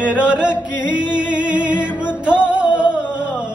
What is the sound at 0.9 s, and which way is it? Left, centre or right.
Music, centre.